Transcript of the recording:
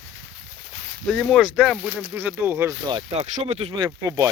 Стоїмо, ждемо, будемо дуже довго ждати. Так, що ми тут побачимо?